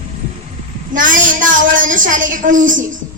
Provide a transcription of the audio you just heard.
ನಾಳೆಯಿಂದ ಅವಳನ್ನು ಶಾಲೆಗೆ ಕಳುಹಿಸಿ.